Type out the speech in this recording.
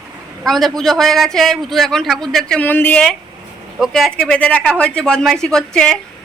আমাদের পুজো হয়ে গেছে, ভুতু এখন ঠাকুর দেখছে মন দিয়ে। ওকে আজকে বেঁধে রাখা হয়েছে, বদমাইশি করছে।